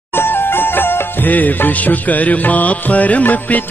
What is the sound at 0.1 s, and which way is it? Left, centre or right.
Music, left.